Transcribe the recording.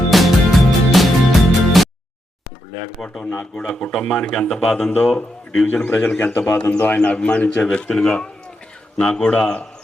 ఇప్పుడు లేకపోవటం నాకు కూడా కుటుంబానికి ఎంత బాధ ఉందో, డివిజన్ ప్రజలకు ఎంత బాధ ఉందో, ఆయన అభిమానించే వ్యక్తులుగా నాకు కూడా.